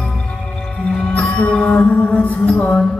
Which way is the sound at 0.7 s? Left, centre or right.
Centre.